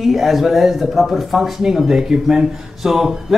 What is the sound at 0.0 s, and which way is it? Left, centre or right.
Speech, centre.